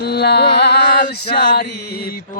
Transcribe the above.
Lal sari.